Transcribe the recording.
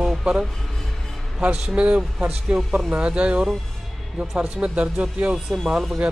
ऊपर फर्श के ऊपर ना जाए और जो फर्श में दर्ज होती है उससे माल वगैरह।